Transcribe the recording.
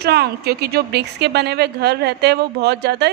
Strong, क्योंकि जो BRICS के बने हुए घर रहते हैं वो बहुत ज़्यादा।